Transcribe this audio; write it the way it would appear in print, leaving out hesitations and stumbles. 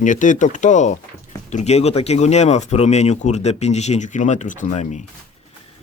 Nie ty, to kto? Drugiego takiego nie ma w promieniu, kurde, 50 km co najmniej.